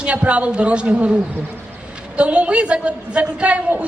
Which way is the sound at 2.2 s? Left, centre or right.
Centre.